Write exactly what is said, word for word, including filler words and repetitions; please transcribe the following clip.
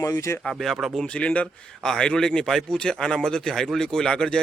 આવ્યું છે. આ બે આપણા બૂમ સિલિન્ડર, આ હાઇડ્રોલિકની પાઇપું છે. આના મદદથી હાઇડ્રોલિક ઓઇલ આગળ જાય.